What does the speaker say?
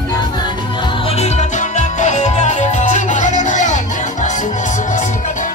Team Canaan Land. Suka, suka, suka.